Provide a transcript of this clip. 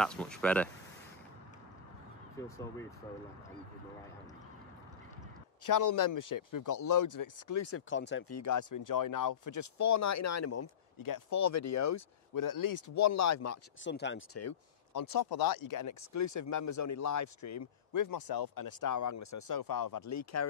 That's much better. Feels so weird throwing left hand with my right hand. Channel memberships, we've got loads of exclusive content for you guys to enjoy now. For just $4.99 a month, you get 4 videos with at least one live match, sometimes 2. On top of that, you get an exclusive members-only live stream with myself and a star angler. So far I've had Lee Kerry.